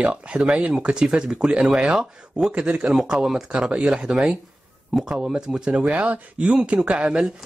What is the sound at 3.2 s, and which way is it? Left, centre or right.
Speech, centre.